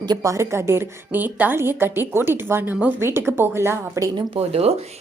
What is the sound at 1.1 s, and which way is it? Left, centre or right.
Speech, right.